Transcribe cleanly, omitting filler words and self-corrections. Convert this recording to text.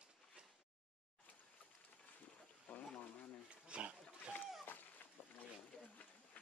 មកណានេះ11ហើយ។